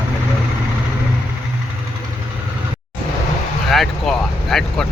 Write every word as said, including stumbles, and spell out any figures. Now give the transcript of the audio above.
Rajkot, Rajkot.